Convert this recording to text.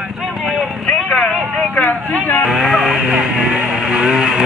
しんくん、しんくん。